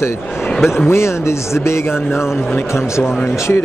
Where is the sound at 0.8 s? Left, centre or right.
Left.